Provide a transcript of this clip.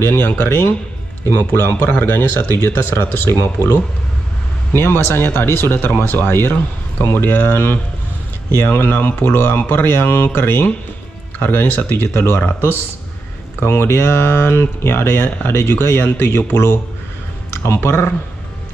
Kemudian yang kering 50 ampere harganya 1.150.000. Ini yang basahnya tadi sudah termasuk air. Kemudian yang 60 ampere yang kering harganya 1.200.000. Kemudian ya ada juga yang 70 ampere.